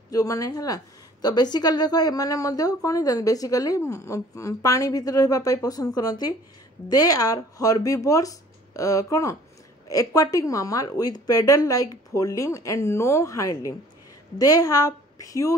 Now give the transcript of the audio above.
ଯେଉଁମାନେ ହେଲା। ତ ବେସିକାଲି ଦେଖ, ଏମାନେ ମଧ୍ୟ କ'ଣ ହେଇଥାନ୍ତି? ବେସିକାଲି ପାଣି ଭିତରେ ରହିବା ପାଇଁ ପସନ୍ଦ କରନ୍ତି। They are herbivores, କ'ଣ, aquatic mammal with paddle like forelimb and no hind limb. They have few.